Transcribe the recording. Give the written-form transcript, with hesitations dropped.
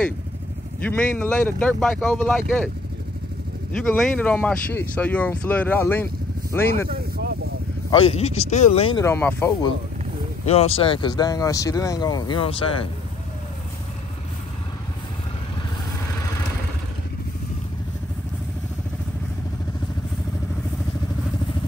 You mean to lay the dirt bike over like that? You can lean it on my shit so you don't flood it out. Lean it. Oh, yeah, you can still lean it on my four-wheeler. You know what I'm saying? Because they ain't gonna shit. It ain't gonna, you know what I'm saying?